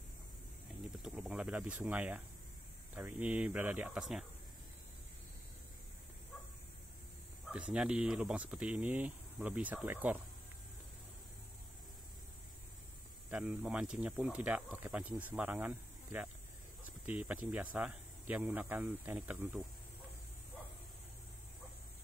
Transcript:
Nah, ini bentuk lubang labi-labi sungai ya. Tapi ini berada di atasnya. Biasanya di lubang seperti ini melebihi satu ekor. Dan memancingnya pun tidak pakai pancing sembarangan, tidak seperti pancing biasa, dia menggunakan teknik tertentu.